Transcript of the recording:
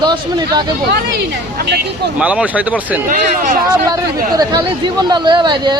10 minute আগে বলছি। মালামাল সরাইতে পারছেন? সব বাড়ির ভিতরে খালি জীবনটা লয়ে বাইরে।